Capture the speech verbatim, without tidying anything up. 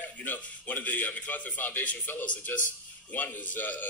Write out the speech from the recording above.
You know, one of the uh, MacArthur Foundation Fellows that just won his uh,